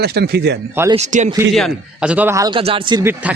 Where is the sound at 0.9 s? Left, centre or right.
Right.